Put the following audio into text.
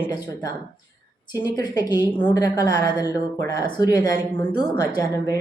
ఏంటో చూద్దాం. చిన్ని కృష్ణకి 3 రకాల ఆరాధనలు కూడా సూర్యోదయానికి ముందు, మధ్యాహ్నం వేళ.